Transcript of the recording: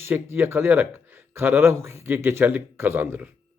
Şekli yakalayarak karara hukuki geçerlilik kazandırır.